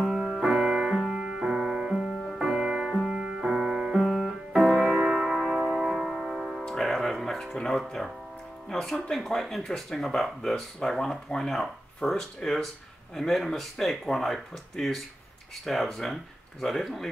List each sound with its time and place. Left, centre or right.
0.0 s music: centre
5.7 s tick-tock: centre
6.6 s music: centre
8.6 s speech: centre